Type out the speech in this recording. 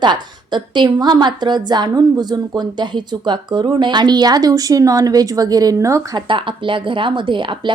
तर तेव्हा मात्र जाणून बुजून कोणत्याही चुका करू नये आणि या दिवशी नॉनव्हेज वगैरे न खाता आपल्या घरामध्ये आपल्या.